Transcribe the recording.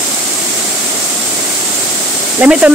Lami to.